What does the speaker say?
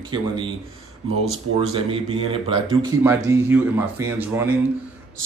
Kill any mold spores that may be in it. But I do keep my dehu and my fans running.